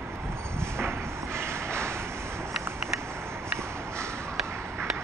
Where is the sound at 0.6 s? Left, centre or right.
Right.